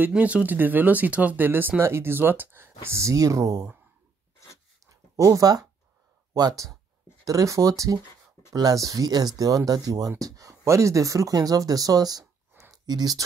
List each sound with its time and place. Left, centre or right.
0.1 s speech: centre; by 3.6 s right
5.1 s speech: right
8.5 s speech: right
9.4 s speech: right